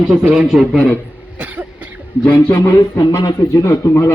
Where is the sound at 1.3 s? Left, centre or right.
Right.